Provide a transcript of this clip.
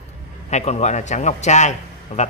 hay còn gọi là trắng ngọc trai. Và